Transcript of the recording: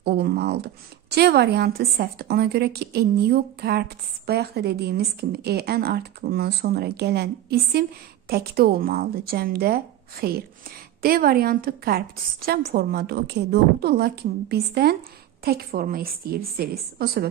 Olunmalıdır. C variantı səhvdir. Ona görə ki, a new carpets, bayaq da dediyimiz kimi en artiklından sonra gələn isim təkdə olmalıdır, cəmdə xeyir. D variantı carpets cəm formadır. Okey, doğrudur, lakin bizdən tək forma istəyir there is. O səbəbdən.